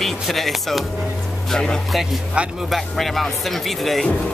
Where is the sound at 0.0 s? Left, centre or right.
Centre.